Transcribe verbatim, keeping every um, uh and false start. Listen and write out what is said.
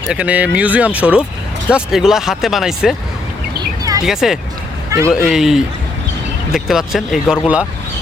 এখানে মিউজিয়াম স্বরূপ, জাস্ট এগুলা হাতে বানাইছে, ঠিক আছে। এগুলো এই দেখতে পাচ্ছেন এই ঘরগুলা।